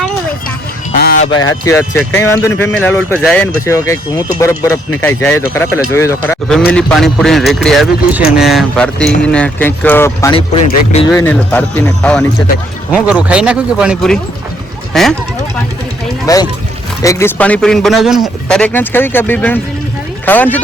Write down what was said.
હા ભાઈ, સાચી વાત છે. કઈ વાંધો નહીં ફેમિલી, હાલો પર જાય ને પછી હવે કંઈક હું તો બરફ બરફ ને કાંઈ જાય તો ખરા, પેલા જોઈએ તો ખરા. તો ફેમિલી, પાણીપુરીની રેકડી આવી ગઈ છે અને ભારતીને કંઈક પાણીપુરીની રેકડી જોઈને એટલે ભારતીને ખાવા નીચે થાય. શું કરું, ખાઈ નાખ્યું કે પાણીપુરી? હે ભાઈ, એક ડીશ પાણીપુરીને બનાવજો ને. તારે એકને જ ખાવી કે બે બેન ખાવાની છે?